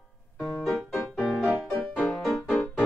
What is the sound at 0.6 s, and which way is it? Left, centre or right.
Music, centre.